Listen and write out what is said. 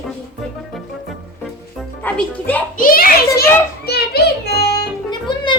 Tabii ki de Diğer şey de benim. Bunları.